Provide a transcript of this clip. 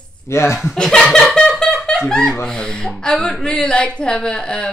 Yeah. Do you really want to have a I would really like to have a.